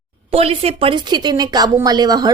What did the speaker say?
પોલીસે પરિસ્થિતિને કાબૂમાં લેવા.